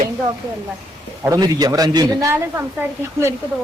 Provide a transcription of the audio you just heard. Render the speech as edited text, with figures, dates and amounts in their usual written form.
Mind okay അല്ല. അവിടെ ഒന്ന് ഇരിക്കാം ഒരു 5 മിനിറ്റ്. ഇരുന്നാലും സംസാരിക്കാമെന്ന് എനിക്ക്.